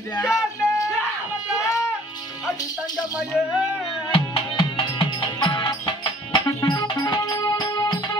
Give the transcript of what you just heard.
அடி தங்கமையே.